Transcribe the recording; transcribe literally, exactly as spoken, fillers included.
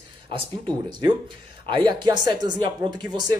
as pinturas, viu? Aí aqui a setazinha aponta que você